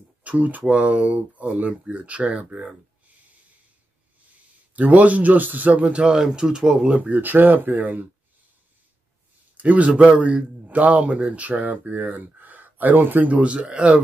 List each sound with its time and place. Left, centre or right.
0.2 s a man's voice: right
4.7 s a man's voice: right
7.0 s speech: right
9.6 s a man's voice: right